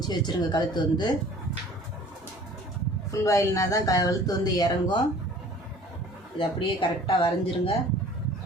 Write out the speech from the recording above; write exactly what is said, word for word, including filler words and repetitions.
வச்சுருங்க. கழுத்து வந்து ஃபுல் வாயில்னா தான் கழுத்து வந்து இறங்கும். இது அப்படியே கரெக்டாக வரைஞ்சிருங்க.